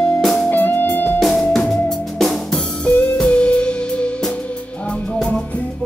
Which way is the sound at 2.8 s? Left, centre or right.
Left.